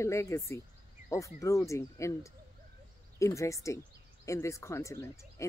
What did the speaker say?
A legacy of building and investing in this continent.